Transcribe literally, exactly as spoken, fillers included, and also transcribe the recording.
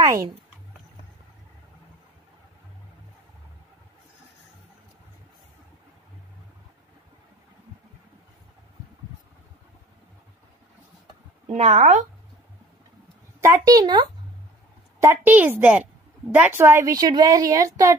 Nine. Now thirty, no? thirty is there. That's why we should wear here thirty.